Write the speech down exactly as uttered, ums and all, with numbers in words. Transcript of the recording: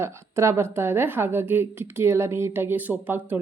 ಹತ್ರ ಬರ್ತಾ ಇದೆ. ಹಾಗಾಗಿ ಕಿಟಕಿ ಎಲ್ಲ ನೀಟಾಗಿ ಸೋಪಾಗಿ ತೊಳಿ.